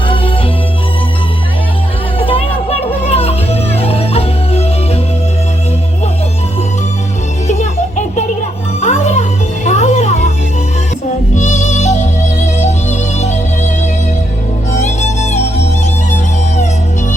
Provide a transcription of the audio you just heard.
ఎక్కడికి రా? ఆగురా, ఆగురా. సార్.